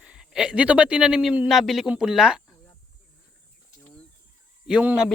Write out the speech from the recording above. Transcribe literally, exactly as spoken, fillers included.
Eh, dito ba tinanim yung nabili kong punla? Yung nabili.